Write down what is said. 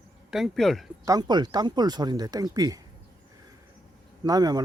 땡별, 땅벌, 땅벌 소리인데 땡비. 남해.